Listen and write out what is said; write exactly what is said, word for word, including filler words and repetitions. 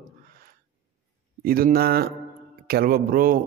ಇದನ್ನು ಕೆಲವೊಬ್ಬರು.